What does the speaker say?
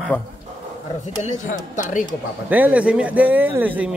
Arrocito en leche, está rico, papá. Dele, sin miedo, dele, sin miedo.